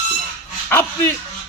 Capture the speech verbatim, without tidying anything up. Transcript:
আপনি।